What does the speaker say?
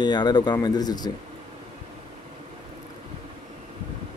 அடையில உட்காராம எந்திரிச்சிருச்சு.